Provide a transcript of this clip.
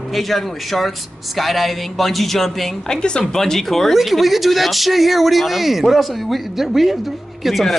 Cage diving with sharks, skydiving, bungee jumping. I can get some bungee cords. We could do that shit here. What do you mean? What else? We get some